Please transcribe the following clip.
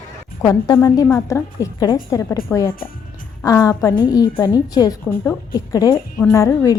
కొంతమంది మాత్రం ఇక్కడే స్థిరపడిపోయారట. ఆ పని ఈ పని చేసుకుంటూ ఇక్కడే ఉన్నారు వీళ్ళు.